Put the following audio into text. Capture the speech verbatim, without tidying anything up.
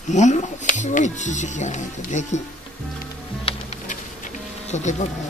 ものすごい知識がないとできん。例えば。